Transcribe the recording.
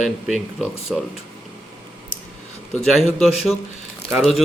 Pink rock salt. তো যাই হোক দর্শক, কারো।